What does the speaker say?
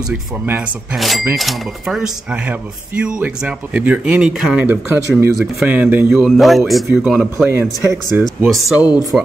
For massive passive income. But first, I have a few examples. If you're any kind of country music fan, then you'll know if you're going to play in Texas was sold for